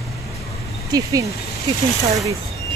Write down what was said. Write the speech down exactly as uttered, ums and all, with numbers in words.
Tiffin tiffin service.